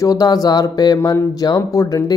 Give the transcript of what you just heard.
14,000 रुपये मन। जामपुर डंडी।